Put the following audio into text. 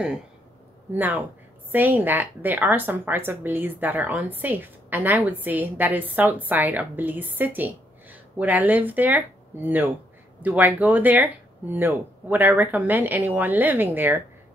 Now, saying that, there are some parts of Belize that are unsafe, and I would say that is south side of Belize City. Would I live there? No. Do I go there? No. Would I recommend anyone living there?